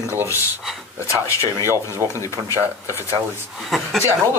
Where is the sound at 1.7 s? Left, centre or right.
Right.